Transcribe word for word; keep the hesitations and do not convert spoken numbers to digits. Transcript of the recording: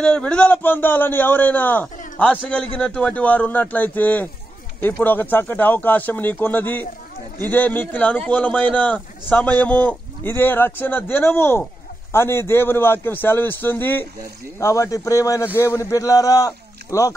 విడుదల పొందాలని ఎవరైనా ఆశ కలిగినటువంటి వారు ఉన్నట్లయితే ఇప్పుడు ఒక చక్కటి అవకాశం నీకున్నది. ఇదే మీకు అనుకూలమైన సమయము, ఇదే రక్షణ దినము అని దేవుని వాక్యం సెలవిస్తుంది. కాబట్టి ప్రియమైన దేవుని బిడ్డలారా, లోక